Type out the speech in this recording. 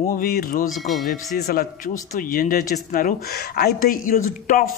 Movie, రోజుకో web series అలా చూస్తూ ఎంజాయ్ చేస్తున్నారు. అయితే ఈరోజు టాప్